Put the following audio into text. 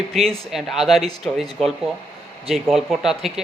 Prince and other stories গল্প, যে গল্পটা থেকে।